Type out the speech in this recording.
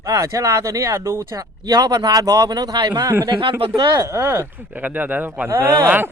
เชื้อราตัวนี้อ่ะดูยี่ห้อพันพานพอไม่ต้องไทยมากไม่ได้ค่าสปอนเซอร์เออ เดี๋ยวกันเดี๋ยวได้สปอนเซอร์มั้ง